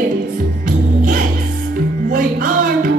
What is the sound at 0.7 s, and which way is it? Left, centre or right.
Music, right.